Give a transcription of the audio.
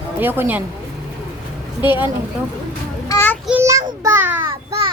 Ayoko niyan. Hindi, ano ito? Akin lang ba?